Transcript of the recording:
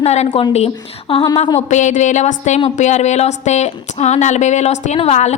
అనుకోండి, ఆహా మాకు 35,000 వస్తాయి, 36,000 వస్తాయి, 40,000 వస్తాయి అని వాళ్ళ.